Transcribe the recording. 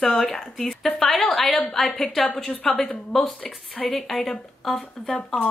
So yeah, the final item I picked up, which was probably the most exciting item of them all.